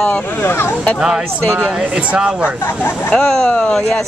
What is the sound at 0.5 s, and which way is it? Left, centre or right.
Speech, left.